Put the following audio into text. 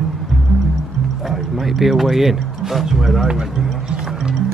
Might be a way in. That's where I went in last time.